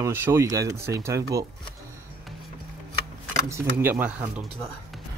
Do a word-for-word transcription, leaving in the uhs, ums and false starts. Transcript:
I'm gonna show you guys at the same time, but let me see if I can get my hand onto that.